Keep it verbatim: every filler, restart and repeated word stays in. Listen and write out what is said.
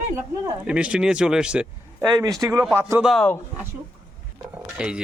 এই মিষ্টি নিয়ে চলে এসছে। এই মিষ্টিগুলো পাত্র দাও। এই যে।